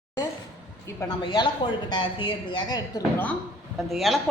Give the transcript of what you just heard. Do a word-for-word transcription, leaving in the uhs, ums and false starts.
இப்போ நம்ம இலை கொழுக்கட்டை செய்யறதுக்காக எடுத்துருக்குறோம். அந்த இலை.